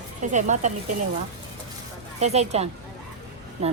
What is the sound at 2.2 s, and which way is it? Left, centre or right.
Speech, centre.